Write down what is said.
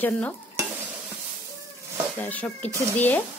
জন্য। সব কিছু দিয়ে।